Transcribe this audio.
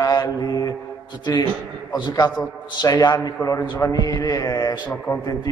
Tutti, ho giocato 6 anni con loro in giovanili e sono contentissimo.